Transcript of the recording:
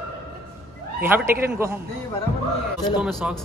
You have to take it and go home. दोस्तों, मैं socks.